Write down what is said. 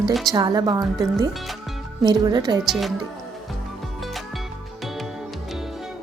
అంటే చాలా బాగుంటుంది. మీరు కూడా ట్రై చేయండి.